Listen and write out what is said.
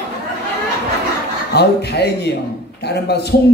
아우, 다행이에요. 다른 반.